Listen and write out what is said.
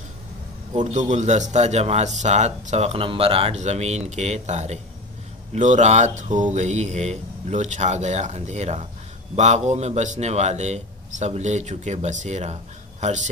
उर्दू गुलदस्ता जमात 7 सबक नंबर 8 ज़मीन के तारे। लो रात हो गई है, लो छा गया अंधेरा, बागों में बसने वाले सब ले चुके बसेरा। हर।